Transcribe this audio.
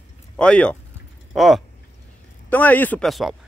Olha aí, ó. Ó. Então é isso, pessoal.